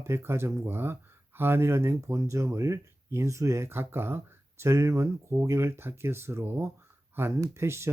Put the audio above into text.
백화점과 한일은행 본점을 인수해 각각 젊은 고객을 타깃으로 한 패션